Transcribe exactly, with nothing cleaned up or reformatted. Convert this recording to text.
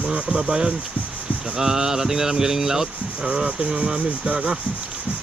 Mga kababayan. Nakarating na namin galing laot. Kararating lang namin talaga.